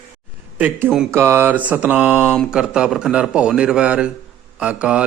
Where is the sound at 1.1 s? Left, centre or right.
Right.